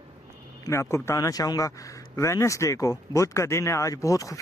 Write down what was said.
मैं आपको बताना चाहूँगा वेडनेसडे को, बुध का दिन है आज, बहुत।